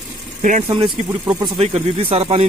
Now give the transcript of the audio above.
Friends हमने इसकी पूरी प्रॉपर सफाई कर दी थी, सारा पानी।